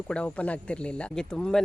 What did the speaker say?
ಕೂಡ ಓಪನ್ ಆಗ್ತಿರ್ಲಿಲ್ಲ. ಹಾಗೆ ತುಂಬಾ.